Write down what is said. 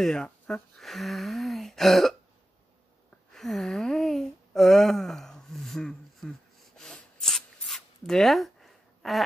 Ja. Hei. Hei. Du,